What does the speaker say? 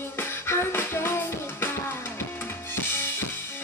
함께니까.